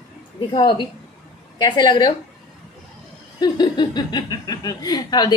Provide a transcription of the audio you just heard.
दिखाओ अभी कैसे लग रहे हो। अब।